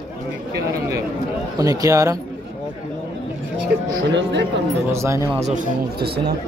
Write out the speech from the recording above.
12,5 deyapman. 12,5. 12,5 somon guftasina.